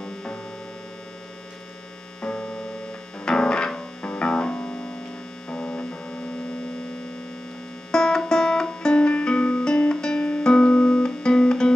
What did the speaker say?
(no speech)